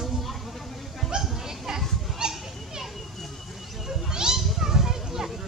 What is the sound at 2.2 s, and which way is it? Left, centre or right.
Children playing, centre.